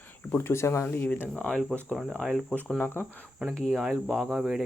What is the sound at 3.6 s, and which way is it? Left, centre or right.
Speech, centre.